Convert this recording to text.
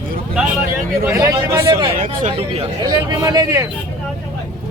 ત્રણ વાર LB. 261 રૂપિયા. એલએલબી માં લેજે.